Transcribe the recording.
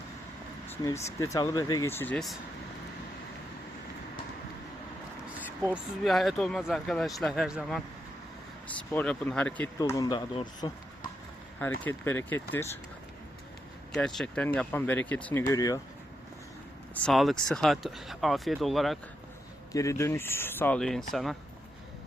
Şimdi bisikleti alıp eve geçeceğiz. Sporsuz bir hayat olmaz arkadaşlar. Her zaman spor yapın, hareketli olun daha doğrusu. Hareket berekettir. Gerçekten yapan bereketini görüyor. Sağlık, sıhhat, afiyet olarak geri dönüş sağlıyor insana.